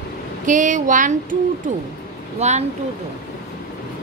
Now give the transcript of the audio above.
K122, 122।